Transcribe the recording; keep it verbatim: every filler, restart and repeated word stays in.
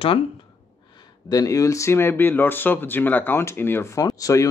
On. Then you will see maybe lots of Gmail account in your phone. So you